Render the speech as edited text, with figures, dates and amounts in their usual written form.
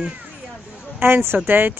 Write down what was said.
Enzo Teti.